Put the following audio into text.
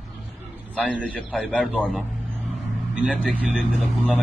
Sayın Recep Tayyip Erdoğan'a milletvekilliğinde de kullanacağım.